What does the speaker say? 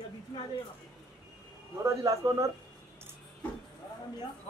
Nora ji last corner.